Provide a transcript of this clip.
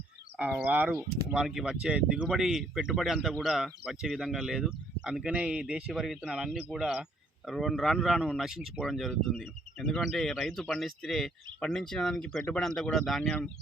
వారికి వచ్చే దిగుబడి పెట్టుబడి అంతా కూడా వచ్చే విధంగా లేదు. అందుకనే ఈ దేశీ వరి విత్తనాలు అన్నీ కూడా రాను రాను నశించిపోవడం జరుగుతుంది. ఎందుకంటే రైతు పండిస్తే పండించిన దానికి పెట్టుబడి అంతా కూడా ధాన్యం.